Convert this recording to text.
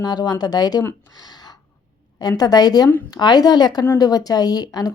అంత ధైర్యం, ఎంత ధైర్యం! ఆయుధాలు ఎక్కడి నుండి వచ్చాయి అని.